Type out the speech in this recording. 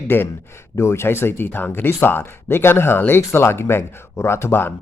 เด่น โดยใช้สถิติทางคณิตศาสตร์ในการหาเลขสลากกินแบ่งรัฐบาล